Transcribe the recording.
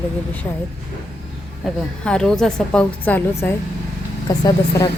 गेली शाळेत. बघा, हा रोज असा पाऊस चालूच आहे. कसा दसरा.